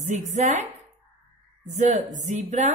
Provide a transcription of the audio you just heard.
Zigzag, Z, zebra.